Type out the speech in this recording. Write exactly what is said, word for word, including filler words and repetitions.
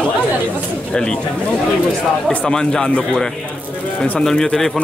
È lì. E sta mangiando pure. Pensando al mio telefono.